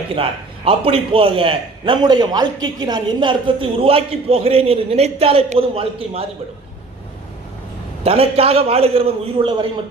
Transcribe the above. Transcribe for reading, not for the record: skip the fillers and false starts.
அப்படி போக நம்முடைய வாழ்க்கைக்கு நான் என்ன அர்த்தத்தை உருவாக்கி போகிறேன் என்று நினைத்தாலே போதும், வாழ்க்கை மாறிவிடும். தனக்காக வாழுகிறவன் உயிருள்ள வரை.